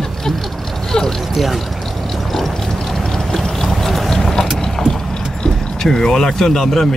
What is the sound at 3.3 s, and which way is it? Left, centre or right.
Boat, centre.